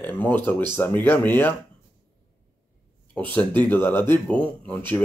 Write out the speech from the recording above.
È morta questa amica mia, ho sentito dalla TV, non ci